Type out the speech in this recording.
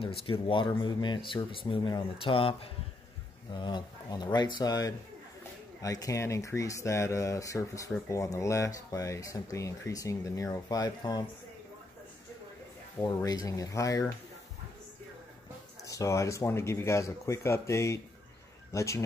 There's good water movement, surface movement on the top. On the right side, I can increase that surface ripple on the left by simply increasing the Nero 5 pump or raising it higher. So I just wanted to give you guys a quick update, let you know.